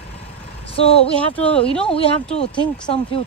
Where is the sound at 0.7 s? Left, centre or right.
Centre.